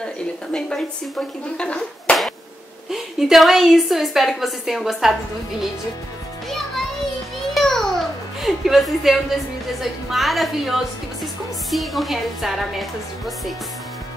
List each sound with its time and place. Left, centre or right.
0.0 s a woman's voice: centre
1.6 s speech: centre
2.9 s a woman's voice: centre
7.5 s a sound: centre
8.4 s a woman's voice: centre